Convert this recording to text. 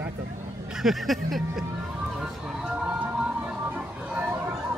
Backup. That's funny.